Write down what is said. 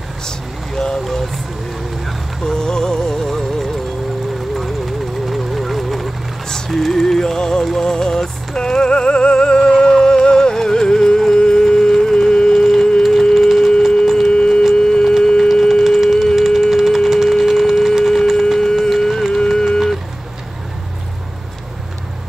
幸せ。幸せ。